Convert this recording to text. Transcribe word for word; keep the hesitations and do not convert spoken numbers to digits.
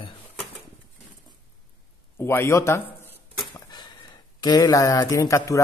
Guayota, que la tienen capturada.